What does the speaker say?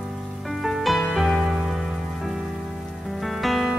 (no speech)